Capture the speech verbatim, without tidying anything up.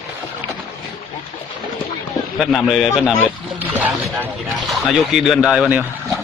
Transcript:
แฟดนำเลยแฟดนำเลย อายุกี่เดือนได้วะเนี่ย?